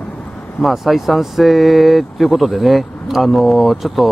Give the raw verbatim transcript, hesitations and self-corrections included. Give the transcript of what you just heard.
まあ、採算性ということでね、あのちょっと。